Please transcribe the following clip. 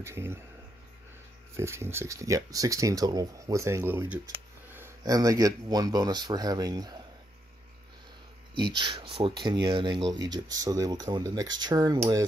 13, 15, 16. Yeah, 16 total with Anglo-Egypt. And they get one bonus for having each for Kenya and Anglo-Egypt. So they will come into next turn with